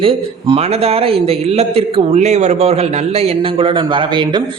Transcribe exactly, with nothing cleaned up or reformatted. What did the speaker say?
மனதார இந்த இல்லத்திற்கு உள்ளே வருபவர்கள் நல்ல எண்ணங்களுடன் வர வேண்டும்.